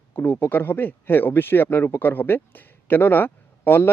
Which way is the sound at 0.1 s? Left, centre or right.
Left.